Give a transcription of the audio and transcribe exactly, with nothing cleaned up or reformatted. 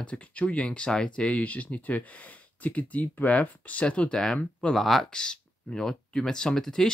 To control your anxiety, you just need to take a deep breath, settle down, relax, you know, do some meditation.